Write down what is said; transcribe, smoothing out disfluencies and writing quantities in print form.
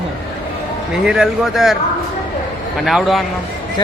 મિહિર અલગોતર. અને આવડો આનું નામ?